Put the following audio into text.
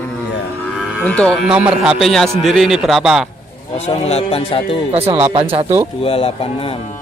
Ya. Untuk nomor HP-nya sendiri ini berapa? 081 081 286.